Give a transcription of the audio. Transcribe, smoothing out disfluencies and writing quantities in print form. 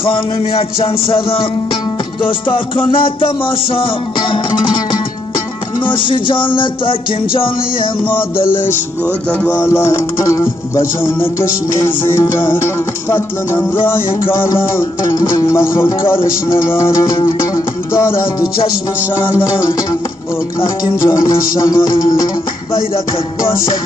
خانم یک چند صدا دوستا کنه تماشا، نوش جان تکیم جانی ما دلش بوده بالا، بجانکش میزیبه پتلونم رای کالا، من خود کارش ندارم داره دو چشم شالا، او حکیم جانی شمال بیرقت باشه.